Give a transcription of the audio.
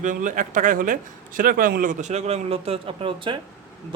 মূল্য 1 টাকায় হলে সেটার ক্রয় মূল্য কত? সেটার ক্রয় মূল্য আপনার হচ্ছে।